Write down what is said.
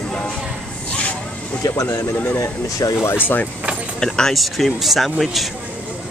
We'll get one of them in a minute and show you what it's like. An ice cream sandwich.